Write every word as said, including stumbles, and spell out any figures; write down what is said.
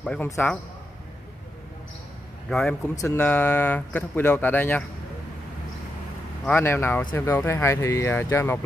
bảy không sáu. Rồi em cũng xin uh, kết thúc video tại đây nha. Đó, anh em nào xem video thấy hay thì uh, cho em một.